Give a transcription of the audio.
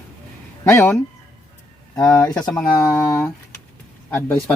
Ngayon, isa sa mga advice pa.